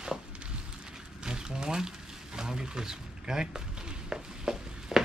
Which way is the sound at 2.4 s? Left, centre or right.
Centre.